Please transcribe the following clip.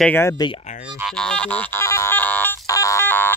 Okay, I got a big iron signal here.